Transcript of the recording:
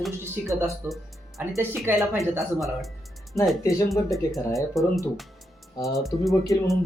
गोष्टी शिकत असतो आणि त्या शिकायला पाहिजेत असं मला वाटतं. नाही, ते 100% खरं आहे, परंतु तुम्ही वकील म्हणून.